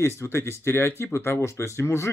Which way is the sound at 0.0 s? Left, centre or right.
Left.